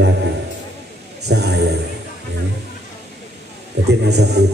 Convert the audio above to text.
Laki sa ayah, ya. Jadi nasab.